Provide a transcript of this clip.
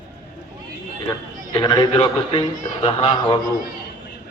ಈಗ ನಡೆಯುತ್ತಿರುವ ಕುಸ್ತಿ ಸಹನಾ ಹಾಗೂ.